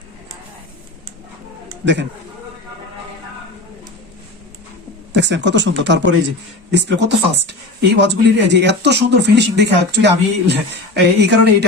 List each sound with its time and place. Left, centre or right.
1.8 s speech: right
5.1 s speech: right